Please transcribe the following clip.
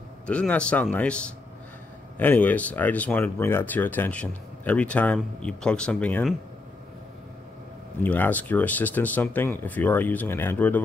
Doesn't that sound nice? Anyways, I just wanted to bring that to your attention. Every time you plug something in and you ask your assistant something, if you are using an Android device,